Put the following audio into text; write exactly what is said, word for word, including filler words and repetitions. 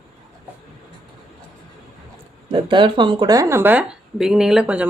இந்த third form கூட நம்ம பிகினிங்கில் கொஞ்சம்.